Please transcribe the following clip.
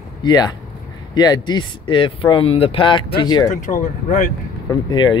Yeah. Yeah, DC, from the pack to here. That's the controller, right. From here,